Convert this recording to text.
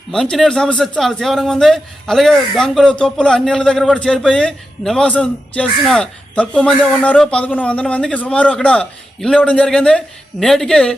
మంచినీటి సమస్య చాలా తీవ్రంగా ఉంది. అలాగే దొంగలు తొప్పులు అన్ని ఇళ్ళ దగ్గర కూడా చేరిపోయి నివాసం చేసిన తక్కువ మంది ఉన్నారు. 1100 మందికి సుమారు అక్కడ ఇల్లు ఇవ్వడం జరిగింది. నేటికి.